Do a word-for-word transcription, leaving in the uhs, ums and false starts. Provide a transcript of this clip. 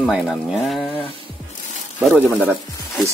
Mainannya baru aja mendarat di